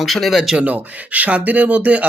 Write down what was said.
অংশ নেবার জন্য 7 দিনের মধ্যে।